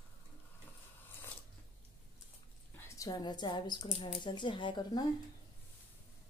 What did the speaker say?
ଛୁଆଙ୍କ ଚା ବିସ୍କୁଟ ଖାଇବା ଚାଲିଛି। ହାଏ କରୁନା।